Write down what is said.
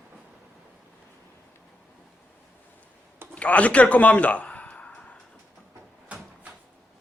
아주 깔끔합니다.